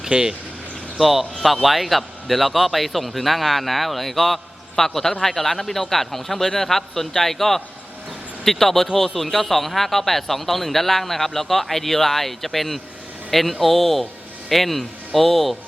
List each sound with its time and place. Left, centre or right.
0.1 s speech: centre
0.9 s speech: centre